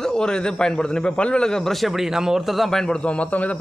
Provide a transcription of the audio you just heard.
ஒரு இது பயன்படுத்தணும். இப்போ பல் விளக்குற ப்ரஷ் எப்படி நம்ம ஒருத்தர் தான் பயன்படுத்துவோம், மற்றவங்க இதை.